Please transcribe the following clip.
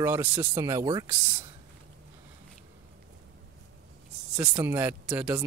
Out a system that works, system that doesn't.